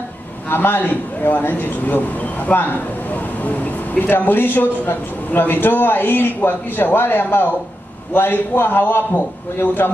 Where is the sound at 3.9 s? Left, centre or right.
Left.